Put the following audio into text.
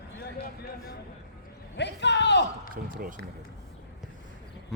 저분 들어오셨나 그래도.